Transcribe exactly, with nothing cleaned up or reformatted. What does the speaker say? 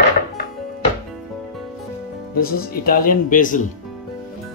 This is Italian basil.